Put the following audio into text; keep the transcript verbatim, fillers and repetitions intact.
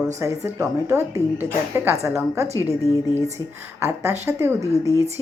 সাইজের টমেটো আর তিনটে চারটে কাঁচা লঙ্কা চিড়ে দিয়ে দিয়েছি, আর তার সাথেও দিয়ে দিয়েছি।